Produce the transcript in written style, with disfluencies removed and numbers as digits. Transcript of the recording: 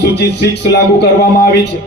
સૂચિ 6 લાગુ કરવામાં આવી છે.